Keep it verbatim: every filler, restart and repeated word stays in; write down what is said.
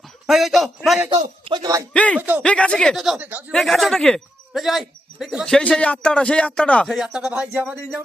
ভাই ওই তো, ভাই ওই তো, ওই তো ভাই, ওই তো, এই এই গাছে কে? ওই তো, এই গাছে ওটা কে? এই যে ভাই, দেখতে পাচ্ছিস? সেই সেই আত্মাটা, সেই আত্মাটা। সেই আত্মাটা ভাই যে আমাদের।